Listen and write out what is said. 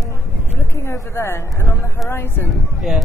We're looking over there, and on the horizon,